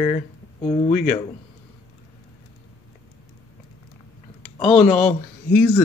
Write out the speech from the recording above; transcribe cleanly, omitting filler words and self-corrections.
Here we go. All in all, he's a